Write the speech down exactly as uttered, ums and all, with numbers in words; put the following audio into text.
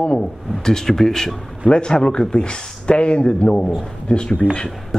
Normal distribution. Let's have a look at the standard normal distribution.